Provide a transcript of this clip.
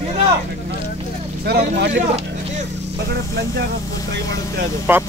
Sir, ಅದು ಮಾಡ್ಲಿ. ಒಳಗಡೆ ಪ್ಲಂಜ್ ಆಗೋಕೆ ಟ್ರೈ ಮಾಡುತ್ತೆ ಅದು.